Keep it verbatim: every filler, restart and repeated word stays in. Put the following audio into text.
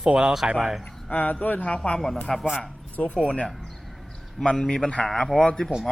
Four เราก็ขายไป อ่าด้วยเท้าความก่อนนะครับว่า Super Four เนี่ย มันมีปัญหาเพราะว่าที่ผม